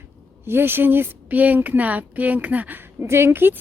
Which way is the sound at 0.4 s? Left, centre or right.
Right.